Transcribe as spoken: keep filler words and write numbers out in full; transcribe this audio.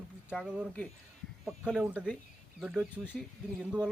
చాగదోనికి పక్కలే ఉంటుంది. దొడ్డి వచ్చి చూసి దీనికి ఎందువల్ల.